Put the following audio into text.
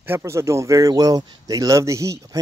Peppers are doing very well. They love the heat.